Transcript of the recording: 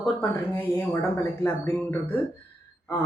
Work out பண்ணுறீங்க, ஏன் உடம்பு இளைக்கல அப்படின்றது.